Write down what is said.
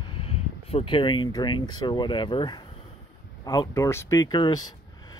for carrying drinks or whatever. Outdoor speakers.